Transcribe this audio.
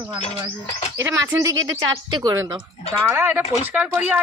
ভালোবাসে। এটা মাঝখান থেকে এটা চারটে করে দাও। দাঁড়া, এটা পরিষ্কার করি।